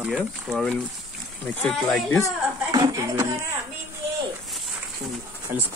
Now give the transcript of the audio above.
Here, so I will mix it like this. I'll